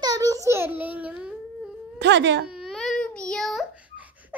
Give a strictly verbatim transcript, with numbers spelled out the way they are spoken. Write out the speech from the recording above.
ቀሚስ የለኝም። ታዲያ? ምን ብዬው።